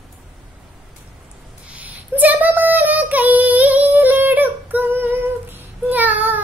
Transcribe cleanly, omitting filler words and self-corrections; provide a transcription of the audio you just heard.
ജപമാല കയ്യിലെടുക്കും ഞാൻ.